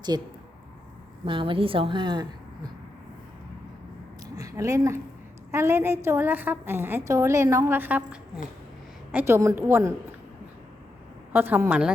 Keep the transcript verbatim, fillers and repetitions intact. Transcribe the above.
เจ็ด มาวันตี้ ยี่สิบห้า เล่นนะ เล่นไอ้โจแล้วครับ ไอ้โจเล่นน้องแล้วครับ ไอ้โจมันอ้วน เขาทำหมันแล้ว